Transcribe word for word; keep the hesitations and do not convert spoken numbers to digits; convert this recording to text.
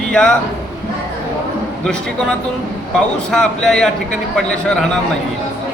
या दृष्टिकोनातून पाऊस हा आपल्या या ठिकाणी पडल्याशिवाय राहणार नाही आहे.